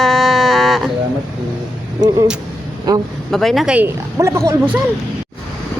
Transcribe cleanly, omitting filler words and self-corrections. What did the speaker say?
Salamat po. Oh, bye-bye na kay wala pa ko almusal.